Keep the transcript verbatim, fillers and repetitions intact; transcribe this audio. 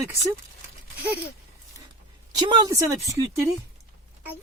Kızım? Kim aldı sana bisküvitleri?